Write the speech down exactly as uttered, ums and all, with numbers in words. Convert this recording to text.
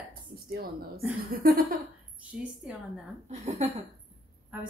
I'm stealing those. She's stealing them. I was